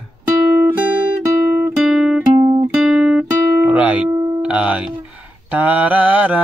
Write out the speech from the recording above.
Right, ai. Tarara.